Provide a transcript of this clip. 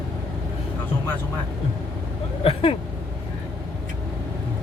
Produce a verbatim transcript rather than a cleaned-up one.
เอาส่งมาส่งมา